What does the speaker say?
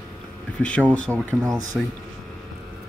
If you show us so we can all see.